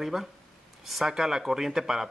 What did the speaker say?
Arriba, saca la corriente para